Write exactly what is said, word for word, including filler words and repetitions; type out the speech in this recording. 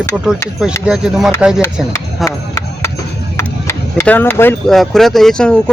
पेट्रोलचे पैसे द्यायचे, तुम्हाला काय द्यायचे नाही. हां, मित्रांनो, बैल अं, खुऱ्यात याचं.